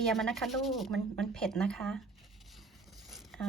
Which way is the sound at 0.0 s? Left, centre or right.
Centre.